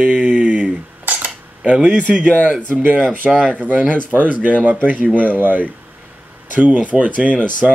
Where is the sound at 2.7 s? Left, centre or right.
Right.